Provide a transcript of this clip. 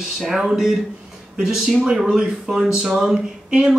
Sounded. It just seemed like a really fun song, and